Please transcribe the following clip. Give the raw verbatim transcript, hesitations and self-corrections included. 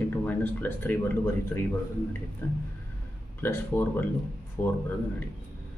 Into minus plus three ಬದಲು ಬರೀ three ಬರೆದು ನಡೆಯುತ್ತೆ. ಪ್ಲಸ್ ಫೋರ್ ಬದಲು ಫೋರ್ ಬರೆದು ನಡೆಯುತ್ತೆ.